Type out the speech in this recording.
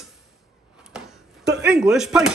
The English Patient.